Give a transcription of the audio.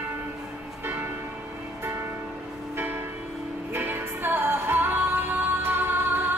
It's the heart.